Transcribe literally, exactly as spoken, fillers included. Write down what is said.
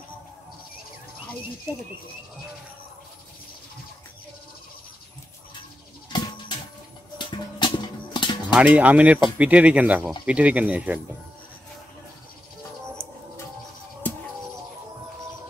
হাঁড়ি আমিনের পিঠের এখানে রাখো, পিঠের এখানে নিয়ে এসো একবার।